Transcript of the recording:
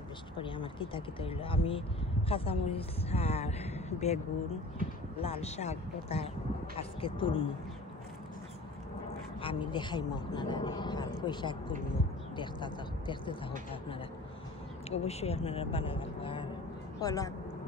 Harvest করি। আমার কিতা কিতা অইলো, আমি কাঁচামরিচ আর বেগুন, লাল শাক ওটা আজকে তুলমু, আমি দেখাইমু আপনারারে। আর পুঁই শাক তুলমু, দেখতে থাকুক আপনারা, অবশ্যই আপনারার ভালা লাগবো। আর কলা।